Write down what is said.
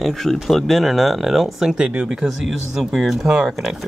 actually plugged in or not, and I don't think they do because it uses a weird power connector.